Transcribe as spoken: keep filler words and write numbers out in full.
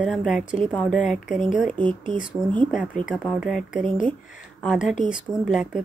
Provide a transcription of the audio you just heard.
हम red chilli powder add करेंगे और एक टीस्पून ही paprika powder add करेंगे। आधा टीस्पून ब्लैक।